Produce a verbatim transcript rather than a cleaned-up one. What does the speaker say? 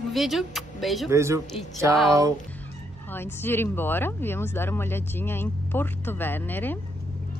Vídeo. Beijo. Beijo. E tchau. Tchau. Antes de ir embora, viemos dar uma olhadinha em Porto Venere.